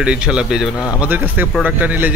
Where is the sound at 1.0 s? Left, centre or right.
Right.